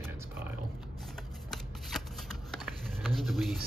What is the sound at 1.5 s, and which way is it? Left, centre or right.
Speech, centre.